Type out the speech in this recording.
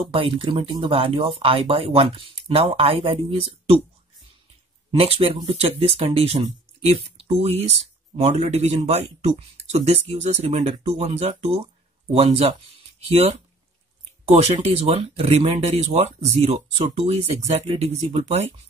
By incrementing the value of I by 1. Now I value is 2. Next we are going to check this condition. If 2 is modular division by 2, so this gives us remainder 2 ones are 2 ones are. Here quotient is 1, remainder is what? 0. So 2 is exactly divisible by